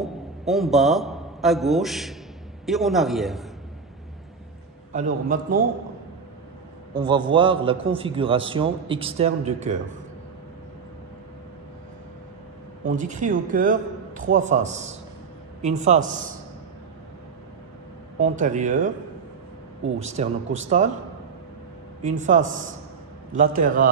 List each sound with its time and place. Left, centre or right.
0.0 s a man's voice: centre
4.9 s a man's voice: right
6.9 s a man's voice: centre
12.8 s a man's voice: centre
18.2 s a man's voice: centre
20.0 s a man's voice: centre
22.2 s a man's voice: centre